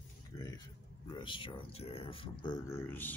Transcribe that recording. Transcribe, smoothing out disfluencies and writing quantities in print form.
Great restaurant there for burgers.